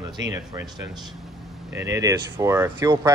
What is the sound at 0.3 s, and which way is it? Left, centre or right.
Speech, centre.